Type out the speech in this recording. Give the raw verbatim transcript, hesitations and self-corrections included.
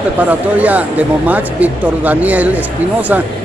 Preparatoria de Momax, Víctor Daniel Espinosa.